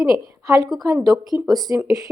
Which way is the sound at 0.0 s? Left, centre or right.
Right.